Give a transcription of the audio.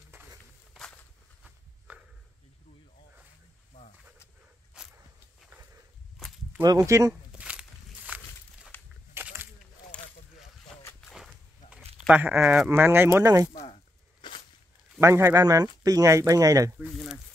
មើលបងជីនប៉ះអាប្រហែលថ្ងៃមុនហ្នឹងឯងបាញ់ឲ្យបានប៉ុន្មាន2ថ្ងៃ3ថ្ងៃនៅ 2ថ្ងៃ។